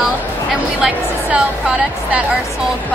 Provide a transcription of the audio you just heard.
And we like to sell products that are sold